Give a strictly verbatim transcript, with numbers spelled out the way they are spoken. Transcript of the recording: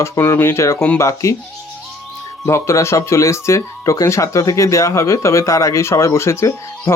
দশ পনেরো মিনিট এরকম বাকি। ভক্তরা সব চলে এসছে। টোকেন সাতটা থেকে দেওয়া হবে, তবে তার আগেই সবাই বসেছে।